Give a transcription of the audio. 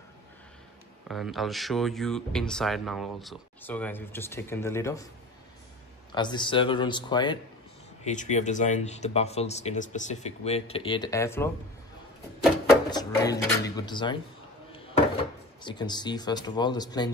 And I'll show you inside now also. So guys, we've just taken the lid off. As this server runs quiet, HP have designed the baffles in a specific way to aid airflow. It's really, really good design. As you can see, first of all, there's plenty